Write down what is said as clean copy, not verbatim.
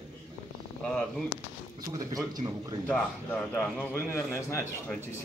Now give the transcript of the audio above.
Ну, Насколько это перспективно в Украине? Да. Но вы, наверное, знаете, что IT.